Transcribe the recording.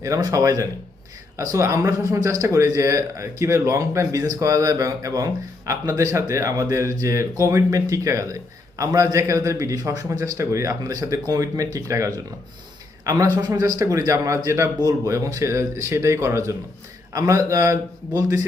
এটা আমরা সবাই জানি। সো আমরা সবসময় চেষ্টা করি যে কীভাবে long time business করা যায় এবং আপনাদের সাথে আমাদের যে কমিটমেন্ট ঠিক রাখা যায়। আমরা JK leather BD সবসময় চেষ্টা করি আপনাদের সাথে কমিটমেন্ট ঠিক রাখার জন্য। আমরা সবসময় চেষ্টা করি যে আমরা যেটা বলবো এবং সেটাই করার জন্য। আমরা বলতেছি।